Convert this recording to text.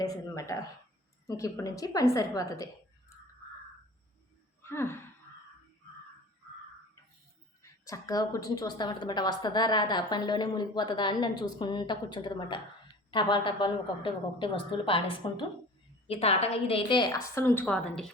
అనమాట. ఇంక ఇప్పటి నుంచి పని సరిపోతుంది. చక్కగా కూర్చుని చూస్తూ ఉంటుంది అన్నమాట. వస్తుందా రాదా, పనిలోనే మునిగిపోతుందా అని నన్ను చూసుకుంటూ కూర్చుంటుంది అన్నమాట. టపాలు టపాలు ఒక్కొక్కటి ఒక్కొక్కటి వస్తువులు పాడేసుకుంటూ. ఈ తాట ఇదైతే అస్సలు ఉంచుకోవద్దండి.